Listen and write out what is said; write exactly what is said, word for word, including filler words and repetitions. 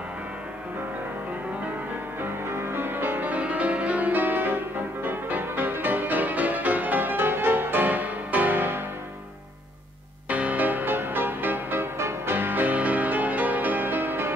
(no speech)